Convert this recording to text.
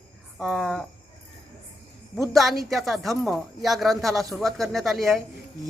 बुद्ध आणि त्याचा धम्म या ग्रंथाला सुरुवात करण्यात आली आहे.